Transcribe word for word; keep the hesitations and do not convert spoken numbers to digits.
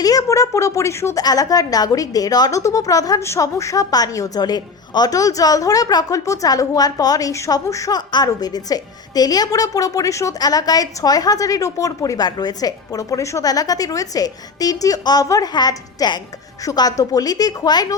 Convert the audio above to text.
তেলিয়ামুড়া পুর পরিষদ এলাকার নাগরিকদের অন্যতম প্রধান সমস্যা পানীয় জলের। অটল জলধারা প্রকল্প চালু হওয়ার পর এই সমস্যা আরও বেড়েছে। তেলিয়ামুড়া পুর পরিষদ এলাকায় ছয় হাজারের ওপর পরিবার রয়েছে। পুর পরিষদ এলাকাতে রয়েছে তিনটি ওভারহেড ট্যাঙ্ক। সুকান্ত পল্লীতে খোয়াই।